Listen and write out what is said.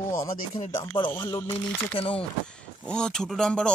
আমাদের এখানে dumper overload নিয়ে নিয়েছে কেন? ও ছোট ডাম্পার।